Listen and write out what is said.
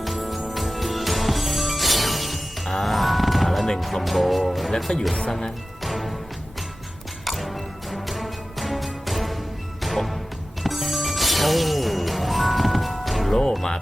มาแล้วหนึ่ง combo แล้วก็หยุดซะงั้น โอ้ โล่มา